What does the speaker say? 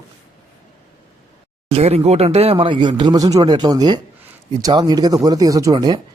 దగ్గర ఇంకొకటి అంటే మన డ్రిల్ మెషిన్ చూడండి ఎట్లా ఉంది. ఇది చాలా నీట్గా అయితే హోల్ అయితే వేసారు చూడండి.